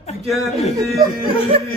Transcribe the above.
Tükendi.